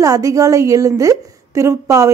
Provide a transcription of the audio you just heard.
அதிகாலை எழுந்து திருப்பாவை.